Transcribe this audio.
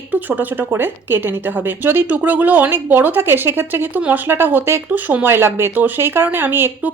একটু ছোট ছোট করে কেটে নিতে হবে। যদি টুকরোগুলো অনেক বড় থাকে সেক্ষেত্রে কিন্তু মশলাটা হতে একটু সময় লাগবে, তো সেই কারণে আমি একটু